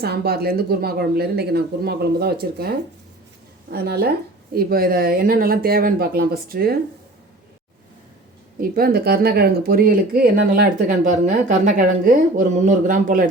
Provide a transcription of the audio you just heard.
சாம்பார்லேருந்து குருமா குழம்புலேருந்து இன்றைக்கி நான் குருமா குழம்பு தான் வச்சுருக்கேன். அதனால் இப்போ இதை என்னென்னலாம் தேவைன்னு பார்க்கலாம். ஃபஸ்ட்டு இப்போ இந்த கருணக்கிழங்கு பொரியலுக்கு என்னென்னலாம் எடுத்துருக்கேன்னு பாருங்கள். கருணக்கிழங்கு ஒரு 300 கிராம் போல்.